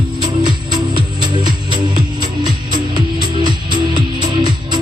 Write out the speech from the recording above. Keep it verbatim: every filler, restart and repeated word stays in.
(no speech)